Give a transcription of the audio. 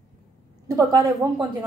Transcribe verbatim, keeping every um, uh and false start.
După care vom continua.